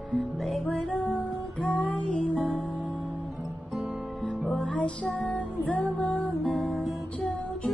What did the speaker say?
玫瑰都开了，我还想怎么呢？就。